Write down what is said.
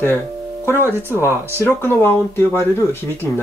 て、これは実は四六の和音って呼ばれる響きにな